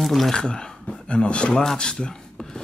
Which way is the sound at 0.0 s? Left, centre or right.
Centre.